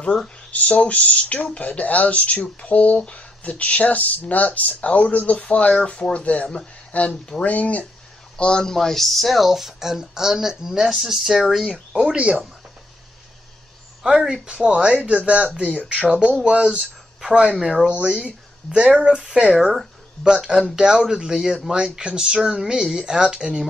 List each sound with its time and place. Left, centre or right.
0.5 s speech: left
7.4 s speech: left
8.4 s speech: centre
12.2 s speech: right
14.0 s speech: centre